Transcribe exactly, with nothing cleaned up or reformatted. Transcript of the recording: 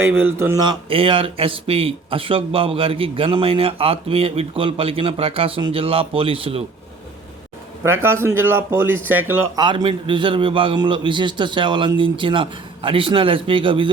వెళ్తున్న ఏఆర్ఎస్పి అశోక్ బాబు గారికి ఘనమైన ఆత్మీయ వీడ్కోలు పలికిన ప్రకాశం జిల్లా పోలీసులు. ప్రకాశం జిల్లా పోలీస్ శాఖలో ఆర్మీ రిజర్వ్ విభాగంలో విశిష్ట సేవలు అందించిన అడిషనల్ ఎస్పీగా విధులు.